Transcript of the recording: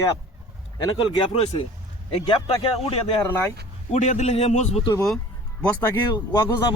Gap এনেকল gap রয়েছে, এই গ্যাপটাকে উড়িয়ে দেওয়ার নাই, উড়িয়ে দিলে হে মজবুত হইব, বস্তা কি ওয়াগো যাব।